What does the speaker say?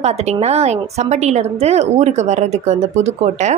பார்த்துட்டிங்கன்னா சம்பட்டியிலேருந்து ஊருக்கு வர்றதுக்கு வந்து புதுக்கோட்டை.